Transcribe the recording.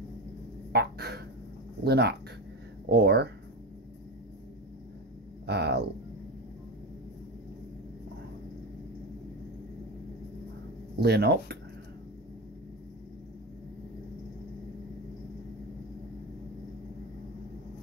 Ock, Linok, or Linok.